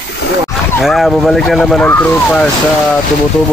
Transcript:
Kaya bumalik na naman ang tropa sa Tubo-Tubo.